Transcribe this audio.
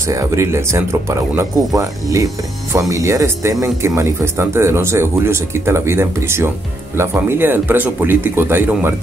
De abril el Centro para una Cuba Libre. Familiares temen que manifestante del 11 de julio se quita la vida en prisión. La familia del preso político Dairon Martínez.